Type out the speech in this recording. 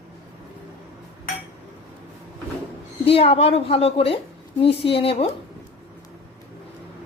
দিয়ে আবারও ভালো করে মিশিয়ে নেব।